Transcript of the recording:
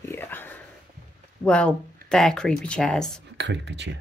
Yeah. Well, they're creepy chairs. Creepy chairs.